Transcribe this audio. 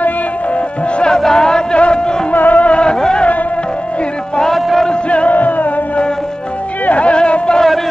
सदा जग माहे, कृपा कर श्याम। यह।